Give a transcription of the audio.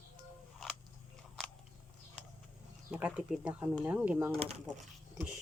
Nakatipid na kami ng limang notebook. This.